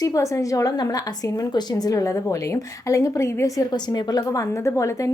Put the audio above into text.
60% നമ്മൾ അസൈൻമെൻറ്റ് ക്വസ്റ്റ്യൻസിലുള്ളത് പോലെയും അല്ലെങ്കിൽ previous year question പേപ്പറിലൊക്കെ വന്നതുപോലെ തന്നെ.